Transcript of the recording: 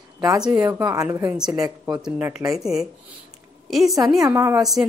రాజయోగం అనుభవించలేకపోతున్నట్లయితే ఈ శని అమావాస్య.